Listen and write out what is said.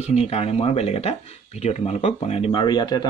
এইখিনিৰ কাৰণে মই বেলেগ এটা ভিডিঅ' তোমালোকক বনাই দিম। আৰু ইয়াতে এটা।